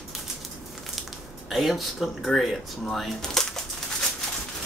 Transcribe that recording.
Instant grits, man.